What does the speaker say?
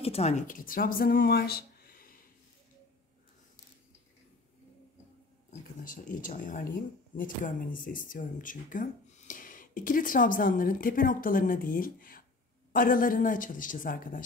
İki tane ikili trabzanım var. Arkadaşlar iyice ayarlayayım. Net görmenizi istiyorum çünkü. İkili trabzanların tepe noktalarına değil aralarına çalışacağız arkadaşlar.